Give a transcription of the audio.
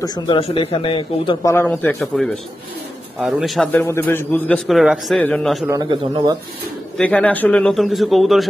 সুন্দর আসলে এখানে কবুতর পালার মতো একটা পরিবেশ। আর উনি সাধ্যের মধ্যে বেশ গুজগাছ করে রাখছে, এজন্য আসলে অনেকে ধন্যবাদ। তো এখানে আসলে নতুন কিছু কবুতরের।